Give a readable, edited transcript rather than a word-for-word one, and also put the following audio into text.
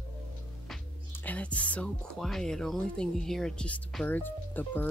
And it's so quiet. The only thing you hear is just the birds.